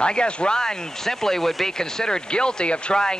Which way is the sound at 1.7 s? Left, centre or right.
Centre.